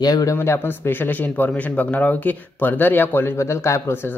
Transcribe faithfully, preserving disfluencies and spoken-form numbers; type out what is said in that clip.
या व्हिडिओमध्ये आपण स्पेशल अशी इन्फॉर्मेशन बघणार आहोत की फर्दर या कॉलेजबद्दल काय प्रोसेस.